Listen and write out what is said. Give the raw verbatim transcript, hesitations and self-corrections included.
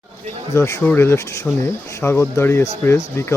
Jessore rail স্টেশনে Sagardari express বিকাল।